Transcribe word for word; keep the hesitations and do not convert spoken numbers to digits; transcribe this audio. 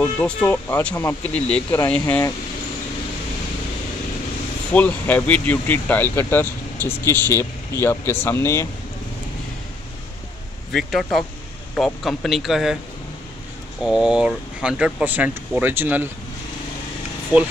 तो दोस्तों, आज हम आपके लिए लेकर आए हैं full heavy duty tile cutter, जिसकी शेप ये आपके सामने है। Victor top top company का है और hundred percent original full।